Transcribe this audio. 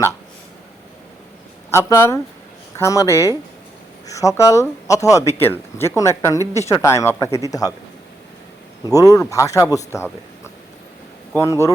না। আপনার খামারে সকাল অথবা বিকেল যে কোনো একটা নির্দিষ্ট টাইম আপনাকে দিতে হবে। গরুর ভাষা বুঝতে হবে, কোন গরু।